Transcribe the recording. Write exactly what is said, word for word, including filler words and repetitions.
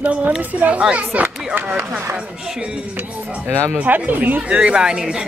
No, let me see that. All right, so we are trying to find some shoes. And I'm a, How do you use Everybody needs.